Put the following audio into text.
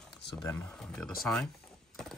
So then on the other side.